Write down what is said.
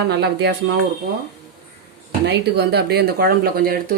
நல்லா வித்தியாசமாகவும் இருக்கும். நைட்டுக்கு வந்து அப்படியே அந்த குழம்புல கொஞ்சம் எடுத்து.